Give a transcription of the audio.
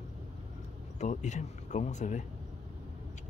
Todo, miren cómo se ve.